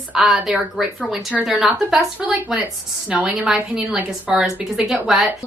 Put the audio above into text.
They are great for winter. They're not the best for like when it's snowing, in my opinion, like as far as because they get wet.